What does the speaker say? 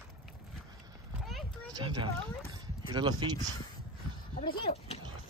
Stand down. Your little feet. Over here.